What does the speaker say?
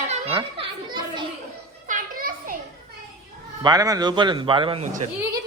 ఆ? బాగానే లోపల ఉంది, బాగానే ముచ్చట.